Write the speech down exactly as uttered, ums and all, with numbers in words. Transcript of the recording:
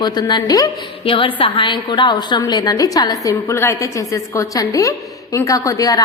పోతుందండి. ఎవరి సహాయం కూడా అవసరం లేదండి. చాలా సింపుల్గా అయితే చేసేసుకోవచ్చండి. ఇంకా కొద్దిగా.